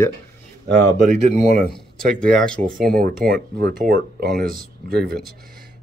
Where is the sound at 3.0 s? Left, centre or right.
Right.